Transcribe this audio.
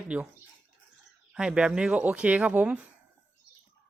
อยู่ ให้แบบนี้ก็โอเคครับผม